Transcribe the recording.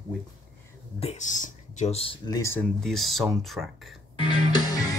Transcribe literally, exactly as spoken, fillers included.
With this. Just listen this soundtrack.